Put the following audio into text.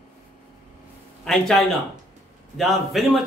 And China, they are very much.